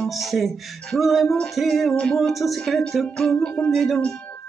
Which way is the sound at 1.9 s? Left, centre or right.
Left.